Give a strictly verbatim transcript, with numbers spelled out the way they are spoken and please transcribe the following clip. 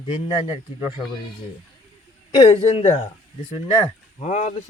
দিন না আর কি দশা করি যে। এই জেন্দা। দিছুন না? হ্যাঁ।